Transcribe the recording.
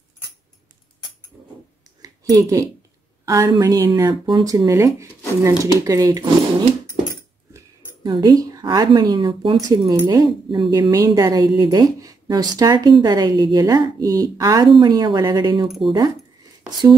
ಹೀಗೆ 6 ಮಣಿಯನ್ನು ಪೋಣಿಸಿದ ಮೇಲೆ ಇದನ್ನ ಒಂಚೂರು ಈ ಕಡೆ ಇಟ್ಕೊತೀನಿ. ನೋಡಿ, 6 ಮಣಿಯನ್ನು ಪೋಣಿಸಿದ ಮೇಲೆ ನಮಗೆ ಮೇನ್ ದಾರ ಇಲ್ಲಿದೆ, ನಾವು ಸ್ಟಾರ್ಟಿಂಗ್ ದಾರ ಇಲ್ಲಿದೆಯಲ್ಲ, ಈ 6 ಮಣಿಯ ಒಳಗಡೆನೂ ಕೂಡ.